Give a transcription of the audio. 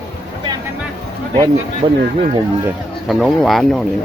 บนนี้คือหุ่มเลย ขนมหวานเนาะนี่เนาะ